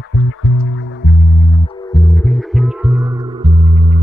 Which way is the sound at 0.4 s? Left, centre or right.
Left.